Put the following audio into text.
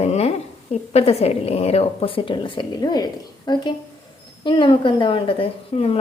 തന്നെ ഇപ്പുറത്തെ സൈഡിൽ നേരെ ഓപ്പോസിറ്റുള്ള സെല്ലിലും എഴുതി. ഓക്കെ, ഇനി നമുക്ക് എന്താ വേണ്ടത്? ഇനി നമ്മൾ